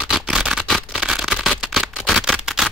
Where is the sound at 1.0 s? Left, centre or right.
Centre.